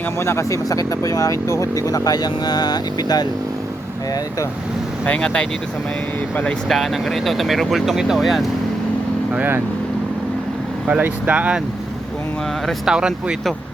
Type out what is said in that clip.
Nga muna kasi masakit na po yung aking tuhod, di ko na kayang ipidal. Kaya ito, pahinga tayo dito sa may palaisdaan ng ito may rubultong ito, ayan. Ayan. Palaisdaan. Kung restaurant po ito.